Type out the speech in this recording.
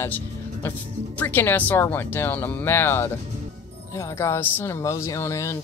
My freaking SR went down. I'm mad. Yeah, guys, send a mosey on in.